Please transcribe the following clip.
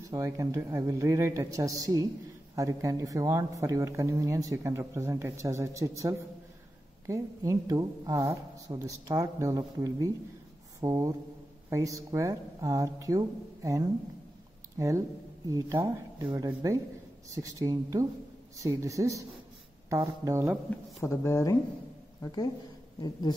So I will rewrite H as C, or you can, if you want, for your convenience, you can represent H as H itself, okay, into R. So this torque developed will be 4 pi square R cube N L eta divided by 60 into C. This is torque developed for the bearing. Okay, this